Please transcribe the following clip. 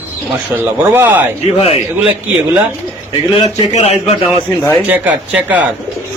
মাশাআল্লাহ বড় ভাই। জি ভাই। এগুলা কি এগুলা? এগুলো চেকার আইসবার দামাসিন ভাই। Checker checker.